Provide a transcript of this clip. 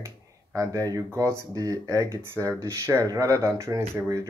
And then you got the egg itself, the shell, rather than throwing it away.